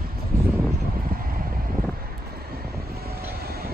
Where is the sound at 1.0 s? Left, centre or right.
Right.